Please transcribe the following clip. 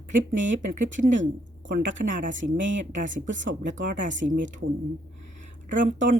คลิปนี้เป็นคลิปที่ 1 คนลัคนาราศีเมษราศีพฤษภและก็ราศีเมถุน เริ่มต้น